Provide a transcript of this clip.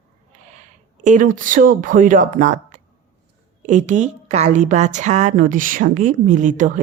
এর উৎস ভৈরব নদ। এটি কালীবাছা নদীর সঙ্গে মিলিত হয়ে।